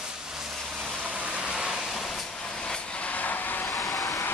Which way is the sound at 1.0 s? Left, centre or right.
Right.